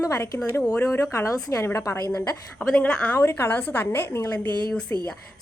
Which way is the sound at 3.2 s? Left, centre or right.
Left.